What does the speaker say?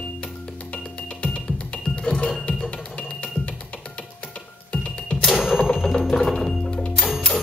(no speech)